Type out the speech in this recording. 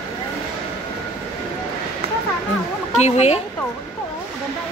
Ito sana, oh. Magkano Kiwi? kaya ito? Ito, oh. Maganda.